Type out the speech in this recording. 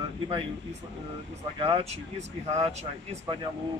Imaju izlagači iz Bihaća, iz Banja Luke.